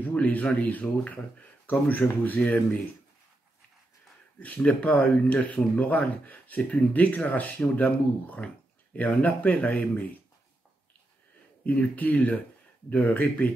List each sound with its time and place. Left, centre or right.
0.0 s speech: left
4.4 s speech: centre
11.6 s speech: left